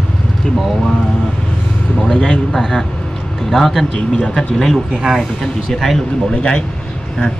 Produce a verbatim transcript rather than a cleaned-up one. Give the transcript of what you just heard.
Cái bộ cái bộ lấy giấy của chúng ta ha. Thì đó các anh chị, bây giờ các anh chị lấy luôn khe hai thì các anh chị sẽ thấy luôn cái bộ lấy giấy ha.